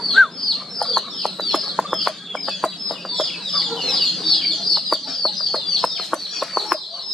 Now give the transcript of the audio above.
(no speech)